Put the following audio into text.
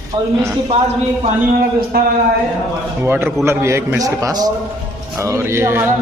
और मेस के पास भी एक पानी वाला व्यवस्था लगा है, वाटर कूलर भी है एक मेस के पास। और ये।